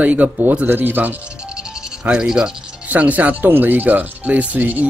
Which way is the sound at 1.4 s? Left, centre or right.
Centre.